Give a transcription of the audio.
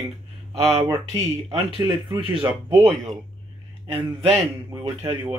Our tea until it reaches a boil, and then we will tell you what.